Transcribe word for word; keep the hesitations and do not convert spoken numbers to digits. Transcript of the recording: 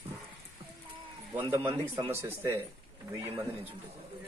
వంద మందికి సమస్య వస్తే వెయ్యి మంది నుంచి ఉంటుంది.